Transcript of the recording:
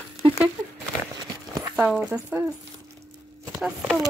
So this is just a